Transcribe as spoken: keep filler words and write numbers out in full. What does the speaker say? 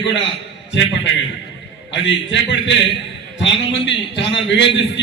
కూడా చేపట్టగలరు. అది చేపడితే చాలా మంది చాలా విలేజెస్ కి.